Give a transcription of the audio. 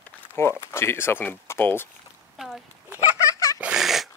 What? Did you hit yourself in the balls? No.